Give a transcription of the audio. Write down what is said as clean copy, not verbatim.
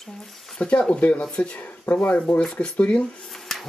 Стаття 11. Права і обов'язки сторін.